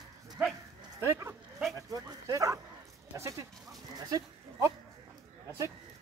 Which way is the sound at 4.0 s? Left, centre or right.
Right.